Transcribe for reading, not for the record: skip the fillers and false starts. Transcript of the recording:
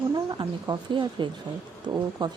না, আমি কফি আর French fry. তো ও কফি।